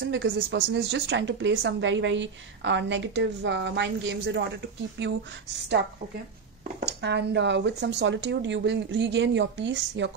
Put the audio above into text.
Because this person is just trying to play some very, very negative mind games in order to keep you stuck, okay? And with some solitude, you will regain your peace, your